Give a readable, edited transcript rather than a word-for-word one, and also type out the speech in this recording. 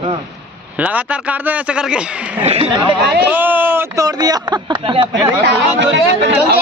लगातार काट दो ऐसे करके। ओ तोड़ दिया।